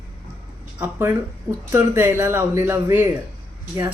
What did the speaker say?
आपण उत्तर द्यायला लावलेला वेळ या.